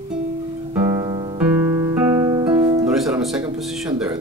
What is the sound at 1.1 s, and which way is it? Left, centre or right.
Music, centre.